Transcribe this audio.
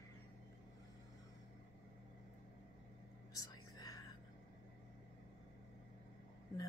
Just like that.